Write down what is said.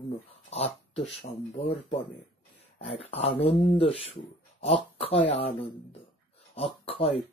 আত্মসমর্পণের এক আনন্দ সুর, অক্ষয় আনন্দ, অক্ষয়।